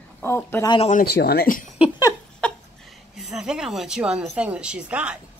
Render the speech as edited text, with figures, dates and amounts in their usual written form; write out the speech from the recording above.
Oh, but I don't want to chew on it. He says, I think I want to chew on the thing that she's got.